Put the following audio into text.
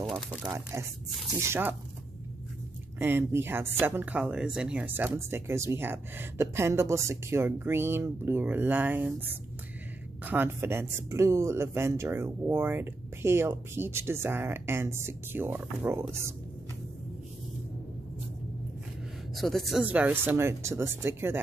Well for God Etsy shop. And we have 7 colors in here, 7 stickers. We have Dependable Secure Green, Blue Reliance, Confidence Blue, Lavender Reward, Pale Peach Desire, and Secure Rose. So this is very similar to the sticker that